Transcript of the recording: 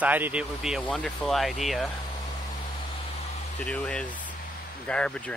Decided it would be a wonderful idea to do his garbage.